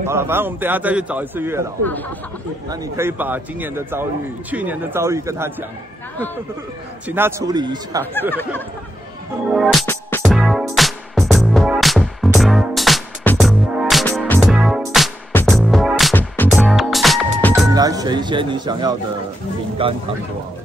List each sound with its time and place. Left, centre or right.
0.0 s a man's voice: centre
2.7 s a man's voice: centre
7.1 s a man's voice: centre
8.0 s speech: centre
9.5 s music: centre
17.6 s a man's voice: centre